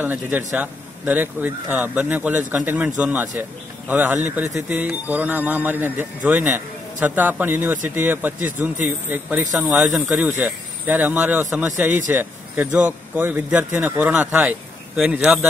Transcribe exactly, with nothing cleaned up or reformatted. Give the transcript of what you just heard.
અને જેજેડ શાહ દરેક બંને કોલેજ કન્ટેનમેન્ટ ઝોનમાં છે. હવે હાલની પરિસ્થિતિ કોરોના મહામારીને જોઈને છતાં પણ યુનિવર્સિટીએ પચીસ જૂનથી એક પરીક્ષાનું આયોજન કર્યું છે, ત્યારે અમારો સમસ્યા એ છે કે જો કોઈ વિદ્યાર્થીને કોરોના થાય તો એની જવાબદારી.